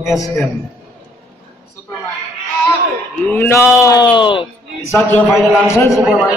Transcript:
SM? Super Mario. No. Is that your final answer, Super Mario?